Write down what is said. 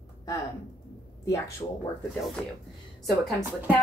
the actual work that they'll do. So it comes with that.